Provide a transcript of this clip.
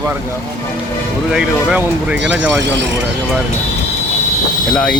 பாருங்க, ஒரு கையில் ஒரே முன்புறைக்கெல்லாம் சமாளிச்சு கொண்டு போகிறாங்க. பாருங்க, எல்லாம்.